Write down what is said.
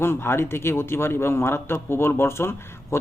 ভারী থেকে অতি ভারী এবং মারাত্মক প্রবল বর্ষণ।